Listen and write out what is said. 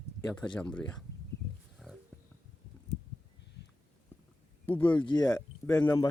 Yapacağım buraya. Bu bölgeye benden